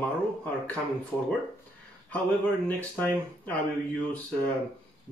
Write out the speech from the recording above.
Maru are coming forward. However, next time I will use.